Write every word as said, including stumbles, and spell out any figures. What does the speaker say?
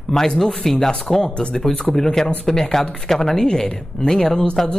Mas no fim das contas, depois descobriram que era um supermercado que ficava na Nigéria, nem era nos Estados